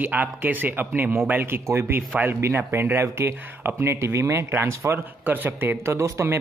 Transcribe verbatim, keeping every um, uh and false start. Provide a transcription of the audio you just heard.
कि आप कैसे अपने मोबाइल की कोई भी फाइल बिना पेन ड्राइव के अपने टीवी में ट्रांसफ़र कर सकते हैं। तो दोस्तों मैं।